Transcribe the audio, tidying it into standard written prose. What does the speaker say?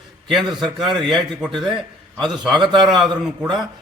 ಕೇಂದ್ರ ಸರ್ಕಾರ ರಿಯಾಯಿತಿ ಕೊಟ್ಟಿದೆ, ಅದು ಸ್ವಾಗತಾರ್ಹ ಆದ್ರೂ ಕೂಡ.